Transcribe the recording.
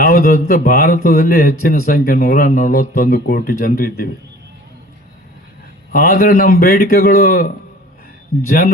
ಯಾವುದು ಅಂತ ಭಾರತದಲ್ಲಿ ಹೆಚ್ಚಿನ ಸಂಖ್ಯೆ 141 ಕೋಟಿ ಜನರಿದ್ದೀವಿ. ಆದರೆ ನಮ್ಮ ಬೇಡಿಕೆಗಳು ಜನ.